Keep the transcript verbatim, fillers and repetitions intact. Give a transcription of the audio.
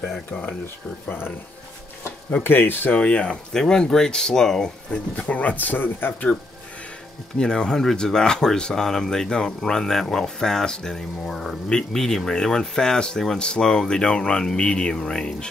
Back on just for fun. Okay, so yeah, they run great slow. They don't run so after, you know, hundreds of hours on them, they don't run that well fast anymore. Or me medium range. They run fast, they run slow, they don't run medium range.